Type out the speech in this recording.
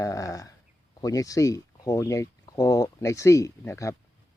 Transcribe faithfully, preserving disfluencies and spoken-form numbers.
โคเนซี่โคเนโคไนซี่นะครับ